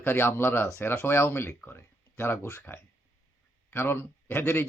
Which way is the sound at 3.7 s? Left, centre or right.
Left.